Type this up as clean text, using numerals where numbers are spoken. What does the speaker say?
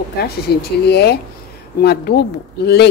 Bokashi, gente, ele é um adubo